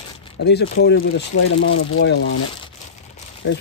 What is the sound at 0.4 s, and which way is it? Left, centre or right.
Speech, left.